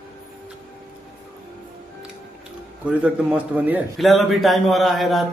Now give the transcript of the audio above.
करी तो एकदम मस्त बनी है। फिलहाल अभी टाइम हो रहा है रात।